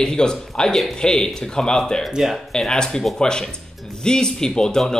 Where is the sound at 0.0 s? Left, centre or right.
Centre.